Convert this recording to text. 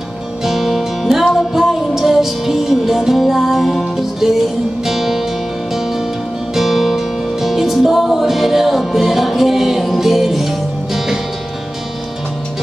Now the paint has peeled and the light is dim. It's boarded up and I can't get in.